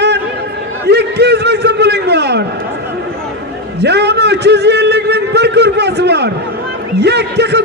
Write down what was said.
200 ming so'm puling bor. Jami 350 ming bir ko'rpasi bor. Yakka qilib.